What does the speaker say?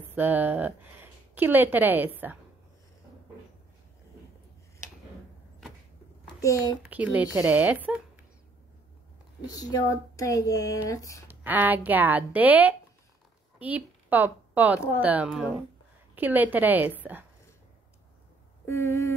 Que letra é essa? D. Que letra é essa? J. S. H, D, hipopótamo. Que letra é essa?